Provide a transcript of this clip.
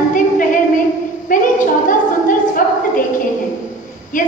अंतिम प्रहर में मैंने 14 सुंदर स्वप्न देखे हैं। ये।